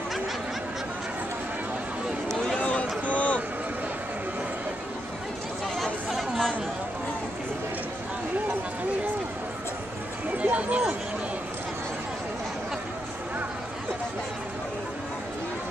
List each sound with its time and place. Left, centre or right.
2.6 s a sound: left
3.2 s vehicle: left
6.0 s chatter: centre
10.3 s run: right